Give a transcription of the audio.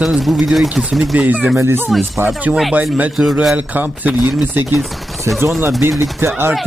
Bu videoyu kesinlikle izlemelisiniz. PUBG Mobile Metro Royale Counter 28 sezonla birlikte artık.